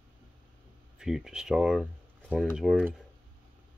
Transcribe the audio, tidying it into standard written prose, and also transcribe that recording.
Future Star, Collinsworth.